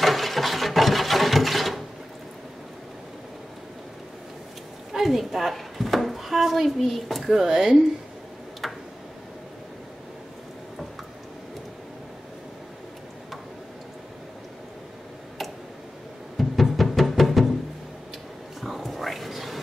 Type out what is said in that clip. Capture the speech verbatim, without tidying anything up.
I think that will probably be good. All right.